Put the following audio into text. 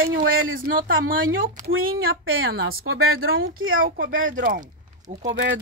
Tenho eles no tamanho queen apenas. Coberdron, o que é o coberdron? O